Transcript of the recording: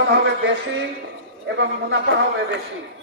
হবে বেশি এবং মুনাফা হবে বেশি।